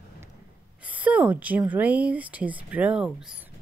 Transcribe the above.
So Jim raised his brows.